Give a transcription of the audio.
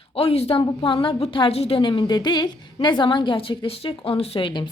O yüzden bu puanlar bu tercih döneminde değil, ne zaman gerçekleşecek onu söyleyeyim.